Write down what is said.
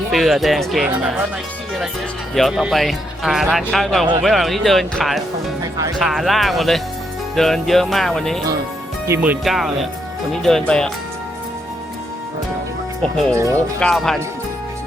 เสื้อแดงเกงมา เดี๋ยวต่อไปหาร้านข้าวก่อนผมไม่ไหววันนี้เดินขาลากหมดเลย เดินเยอะมากวันนี้ กี่หมื่นเก้าเนี่ย วันนี้เดินไปอ่ะ โอ้โห9,000